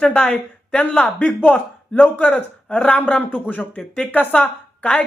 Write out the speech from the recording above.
आहे त्यांना big boss लवकरच राम राम ठोकू शकते. ते कसा काय?